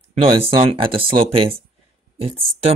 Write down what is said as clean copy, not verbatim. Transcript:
No, it's sung at a slow pace. It's the